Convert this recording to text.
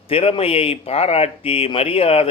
திறமையை பாராட்டி மரியாதை.